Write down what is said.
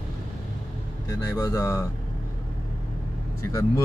Thế này bao giờ chỉ cần mưa.